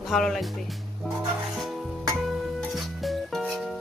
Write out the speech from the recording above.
ভালো লাগবে।